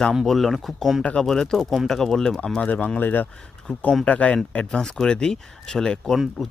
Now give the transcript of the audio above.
দাম বললে অনেক খুব কম টাকা বলে, তো কম টাকা বললে আমাদের বাঙালিরা খুব কম টাকায় অ্যাডভান্স করে দিই। আসলে কোন।